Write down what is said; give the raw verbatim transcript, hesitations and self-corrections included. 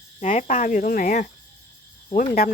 ไหนปลาอยู่ตรงไหนอ่ะ โอ้ยมันดำ